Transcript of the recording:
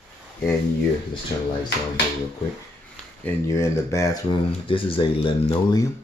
And let's turn the lights on here real quick. And you're in the bathroom. This is a linoleum.